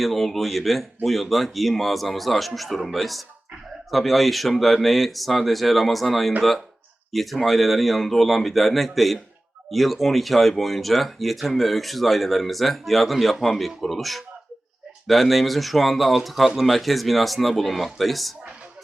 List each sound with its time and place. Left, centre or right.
0.0 s speech: centre